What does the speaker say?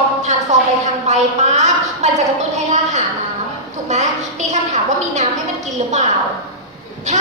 Transform ไปทางใบปั๊บมันจะกระตุ้นให้รากหาน้ำถูกไหมมีคำถามว่ามีน้ำให้มันกินหรือเปล่า ถ้า